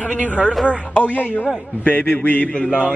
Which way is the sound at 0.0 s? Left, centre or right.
Left.